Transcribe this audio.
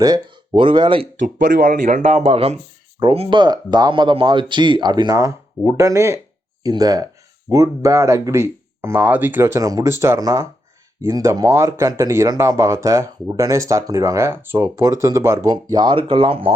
ஒருவேளை துப்பறிவாளன் இரண்டாம் பாகம் ரொம்ப தாமதமாச்சு அப்படின்னா உடனே இந்த good bad ugly நம்ம ஆதிக் ரவிச்சந்திரன் முடிச்சிட்டாருன்னா இந்த மார்க் ஆண்டனி இரண்டாம் பாகத்தை உடனே ஸ்டார்ட் பண்ணிடுவாங்க. ஸோ பொறுத்து வந்து பார்ப்போம். யாருக்கெல்லாம்.